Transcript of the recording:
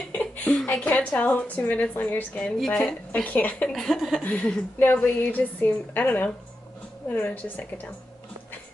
I can't tell 2 minutes on your skin, but You can't? I can't. No, but you just seem, I don't know, just I could tell.